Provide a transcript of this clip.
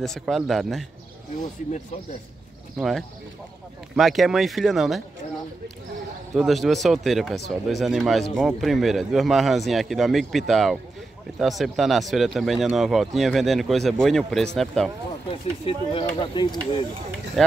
Dessa qualidade, né? E uma cimento só dessa. Não é? Mas aqui é mãe e filha não, né? É não. Todas duas solteiras, pessoal. Dois animais bons. Primeira, duas marranzinhas aqui do amigo Pital. Pital sempre tá nas feiras também, dando uma voltinha, vendendo coisa boa e no preço, né, Pital? Com R$ 600 já tem borrego. É.